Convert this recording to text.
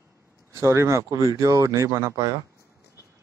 Sorry मैं आपको video नहीं बना पाया।